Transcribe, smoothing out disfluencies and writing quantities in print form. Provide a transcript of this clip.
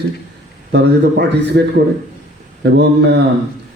তারা যাতে পার্টিসিপেট করে এবং।